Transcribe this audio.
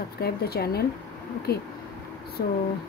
Subscribe the channel. Okay, so.